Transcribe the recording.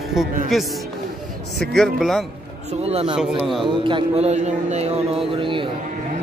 Ho'kiz sigir bilan shug'ullanamiz. Shug'ullanadi. U как положено, undan yog'ini og'iringi yo'q.